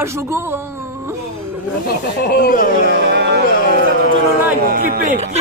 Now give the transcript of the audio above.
Jogo, hein. Clippé.